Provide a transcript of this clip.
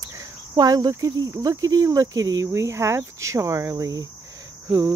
Why, lookity, lookity, lookity, we have Charlie, who